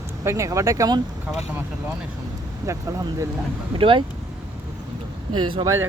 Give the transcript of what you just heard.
ভাগ্নে, খাবারটা কেমন? খাবারটা মাশাআল্লাহ অনেক সুন্দর। যাক আলহামদুলিল্লাহ। মিঠু ভাই, খুব সুন্দর। এই সবাই।